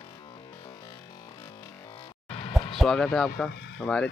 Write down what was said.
स्वागत है आपका हमारे।